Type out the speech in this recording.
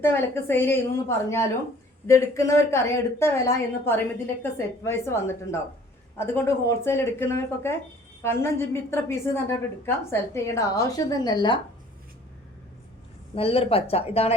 വിലക്ക് സെയിൽ ചെയ്യുന്നു എന്ന് പറഞ്ഞാലും ഇത് എടുക്കുന്നവർക്കറിയാം, എടുത്ത വില എന്ന് പറയുമ്പോൾ ഇതിലൊക്കെ സെറ്റ് വൈസ് വന്നിട്ടുണ്ടാവും. അതുകൊണ്ട് ഹോൾസെയിൽ എടുക്കുന്നവർക്കൊക്കെ കണ്ണും ചിമ്മി ഇത്ര പീസ് നന്നായിട്ട് എടുക്കാം, സെലക്ട് ചെയ്യേണ്ട ആവശ്യം തന്നെയല്ല. നല്ലൊരു പച്ച ഇതാണ്.